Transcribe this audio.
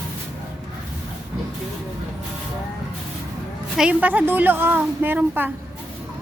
Ayun pa sa dulo, oh. Meron pa.